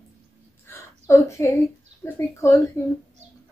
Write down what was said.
Okay, let me call him.